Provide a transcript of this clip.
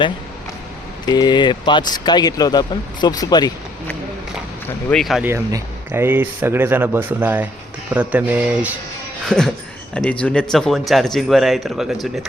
ते पाच काय घेतलं होतं आपण? सोप सुपारी आणि वही खाली हमने. काही सगळेजण बसून आहे. तर प्रथमेश आणि जुनेदचा फोन चार्जिंगवर आहे. तर बघा जुनेद.